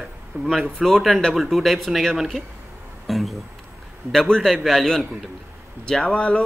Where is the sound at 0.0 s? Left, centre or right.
Centre.